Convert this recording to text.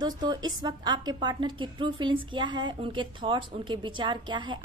दोस्तों, इस वक्त आपके पार्टनर की ट्रू फीलिंग्स क्या है, उनके थॉट्स, उनके विचार क्या है,